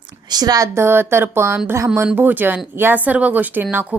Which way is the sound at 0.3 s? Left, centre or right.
Right.